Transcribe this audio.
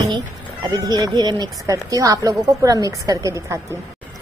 नहीं, अभी धीरे धीरे मिक्स करती हूँ, आप लोगों को पूरा मिक्स करके दिखाती हूँ।